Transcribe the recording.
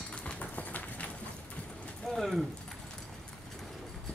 Oh.